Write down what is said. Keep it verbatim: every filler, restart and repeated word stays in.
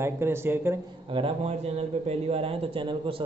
Like करें, share करें। अगर आप हमारे चैनल पर पहली बार आए तो चैनल को।